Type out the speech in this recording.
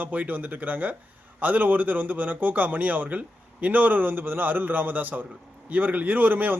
போயிட்டு வந்துட்டு இருக்கிறாங்க. அதில் ஒருத்தர் வந்து பார்த்தீங்கன்னா கோகா மணி அவர்கள், இன்னொருவர் வந்து பார்த்தீங்கன்னா அருள் ராமதாஸ் அவர்கள். இவர்கள் இருவருமே வந்து